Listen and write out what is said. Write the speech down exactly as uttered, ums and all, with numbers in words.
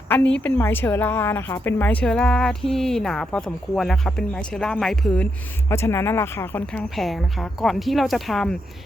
อันนี้เป็นไม้เฌอร่านะคะ เป็นไม้เฌอร่าที่หนาพอสมควรนะคะ เป็นไม้เฌอร่าไม้พื้น เพราะฉะนั้นราคาค่อนข้างแพงนะคะ ก่อนที่เราจะทำ